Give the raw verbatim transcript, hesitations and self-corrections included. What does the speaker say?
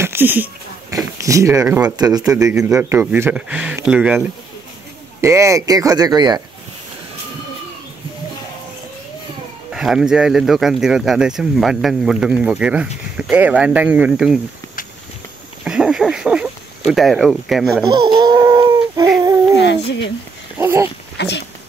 किराको बच्चा जस्तो देखिन्छ टोपी र लुगाले। ए के खोजेको यहाँ? हामी चाहिँ अहिले दोकानतिर जाँदैछौँ भान्टाङ भुन्टुङ बोकेर। ए भान्टाङ भुन्टुङ उता हेर हौ क्यामेरामा।